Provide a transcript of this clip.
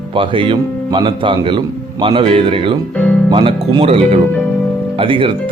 பகையும் மனத்தாங்கலும் மனவேதனைகளும் மனக்குமுறல்களும் அதிகரித்து.